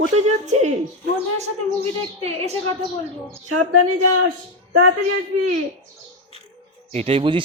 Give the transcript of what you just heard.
কোথায় যাচ্ছিস? বন্ধুদের সাথে মুভি দেখতে, এসে কথা বলবো। সাবধানে যাস, তাড়াতাড়ি আসবি। এটাই বুঝি।